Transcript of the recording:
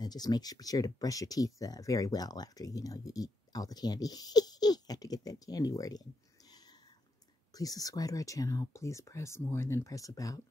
Just be sure to brush your teeth very well after, you know, you eat all the candy. Have to get that candy word in. Please subscribe to our channel. Please press more and then press about.